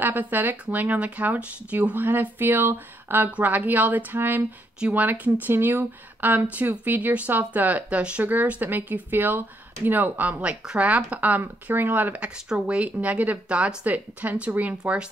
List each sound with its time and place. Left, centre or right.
0.0 s speech: right
3.3 s speech: right
4.7 s speech: right
5.5 s speech: right